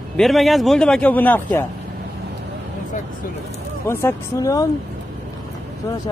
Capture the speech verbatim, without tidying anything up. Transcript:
Bermaganingiz bo'ldimi aka bu narxga? o'n sakkiz so'rashdi. o'n sakkiz million.